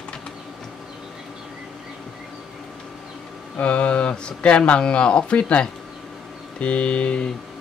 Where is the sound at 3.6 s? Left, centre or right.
Left.